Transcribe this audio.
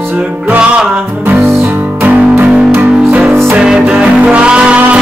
The grown-ups that say the.